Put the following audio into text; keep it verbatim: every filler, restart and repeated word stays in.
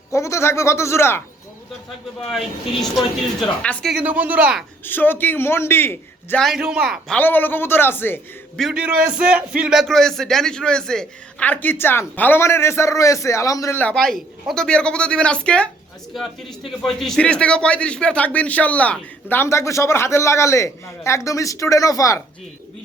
কবুতর থাকবে কত জোড়া? কবুতর থাকবে ভাই তিরিশ পঁয়ত্রিশ জোড়া। আজকে কিন্তু বন্ধুরা শোকিং মন্ডি জাইন্ট হুমা ভালো ভালো কবুতর আছে, বিউটি রয়েছে, ফিলব্যাক রয়েছে, ড্যানিশ রয়েছে, আর কি চান, ভালো মানের রেসার রয়েছে আলহামদুলিল্লাহ। ভাই কত বিয়ের কবুতর দিবেন আজকে? আজকে তিরিশ থেকে পঁয়ত্রিশ। তিরিশ থেকে পঁয়ত্রিশ পেয়ার থাকবে ইনশাল্লাহ। দাম থাকবে সবার হাতের লাগালে, একদম স্টুডেন্ট অফার। জি।